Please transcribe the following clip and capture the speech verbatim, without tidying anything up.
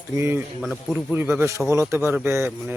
তুমি মানে পুরোপুরিভাবে সফল হতে পারবে মানে।